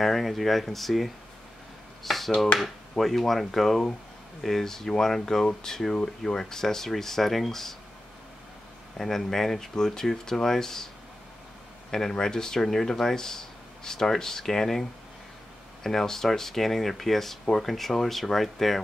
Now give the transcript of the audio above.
Pairing, as you guys can see. So what you want to go is you want to go to your accessory settings and then manage Bluetooth device and then register new device, start scanning, and they'll start scanning their PS4 controller. So right there,